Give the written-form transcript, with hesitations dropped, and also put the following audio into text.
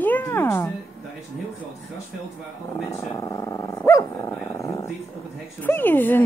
Ja. Drukste. Daar is een heel groot grasveld waar alle mensen nou ja, heel dicht op het hek zullen staan. Goeie.